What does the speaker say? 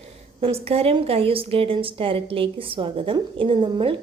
നമസ്കാരം, ഗായൂസ് ഗൈഡൻസ് ടാരറ്റിലേക്ക് സ്വാഗതം. ഇന്ന് നമ്മൾ